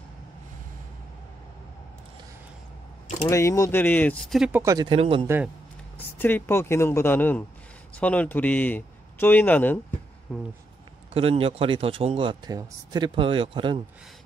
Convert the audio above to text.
원래 이 모델이 stripper까지 되는 건데 stripper 기능보다는 선을 둘이 join하는 그런 역할이 더 좋은 것 같아요. Stripper 역할은.